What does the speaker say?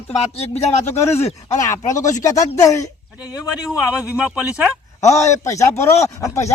વાત એકબીજા વાતો કરે છે અને આપણે તો કશું કહેતા જ નહીં. અરે, એ વળી હું આવે વીમા પોલિસી? હા, એ પૈસા ભરો અને પૈસા.